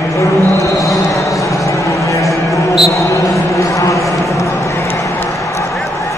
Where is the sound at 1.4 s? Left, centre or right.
Left.